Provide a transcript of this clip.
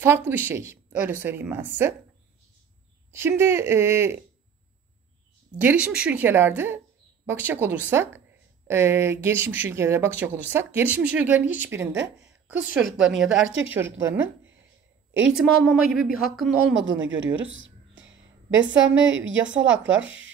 Farklı bir şey. Öyle söyleyeyim ben size. Şimdi gelişmiş ülkelerde bakacak olursak, gelişmiş ülkelere bakacak olursak, gelişmiş ülkelerin hiçbirinde kız çocuklarının ya da erkek çocuklarının eğitim almama gibi bir hakkının olmadığını görüyoruz. Beslenme, yasal haklar.